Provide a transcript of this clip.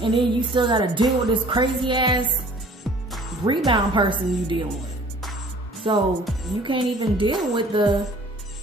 And then you still got to deal with this crazy ass rebound person you dealing with. So you can't even deal with the